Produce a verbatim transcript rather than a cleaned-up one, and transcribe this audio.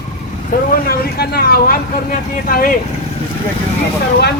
सर्व नागरिकांना आवाहन करण्यात येत आहे की सर्वांनी.